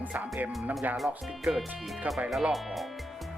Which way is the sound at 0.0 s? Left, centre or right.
Right.